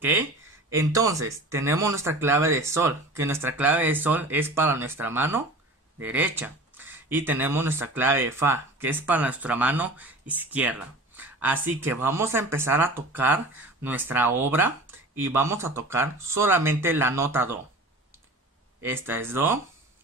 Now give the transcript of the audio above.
¿Ok? Entonces, tenemos nuestra clave de sol, que nuestra clave de sol es para nuestra mano derecha. Y tenemos nuestra clave de fa, que es para nuestra mano izquierda. Así que vamos a empezar a tocar nuestra obra y vamos a tocar solamente la nota do. Esta es do.